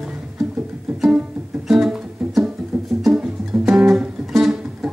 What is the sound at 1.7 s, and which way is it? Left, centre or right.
Music, centre.